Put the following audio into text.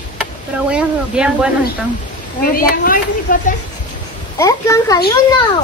Pero voy a Bien buenos están. ¿Qué día es hoy, Cicote? Es 31.